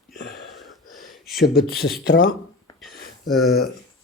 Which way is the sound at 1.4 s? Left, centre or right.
Left.